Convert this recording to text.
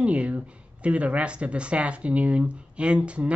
Through the rest of this afternoon and tonight.